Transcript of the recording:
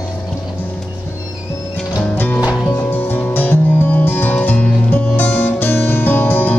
(no speech)